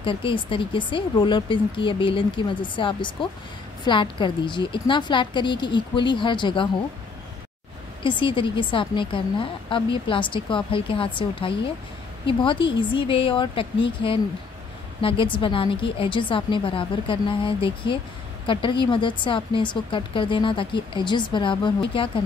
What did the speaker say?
करके इस तरीके से रोलर पिन की या बेलन की मदद से आप इसको फ्लैट कर दीजिए। इतना फ्लैट करिए कि इक्वली हर जगह हो। इसी तरीके से आपने करना है। अब ये प्लास्टिक को आप हल्के हाथ से उठाइए। ये बहुत ही इजी वे और टेक्निक है नगेट्स बनाने की। एजेस आपने बराबर करना है। देखिए कटर की मदद से आपने इसको कट कर देना ताकि एजेस बराबर हो। क्या करना।